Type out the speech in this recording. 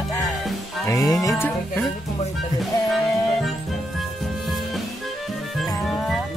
Itu.